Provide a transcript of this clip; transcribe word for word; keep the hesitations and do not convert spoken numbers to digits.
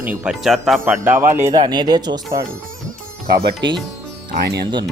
నీవు పశ్చాత్తాపడ్డావా లేదా అనేదే చూస్తాడు. కాబట్టి ఆయన యందు.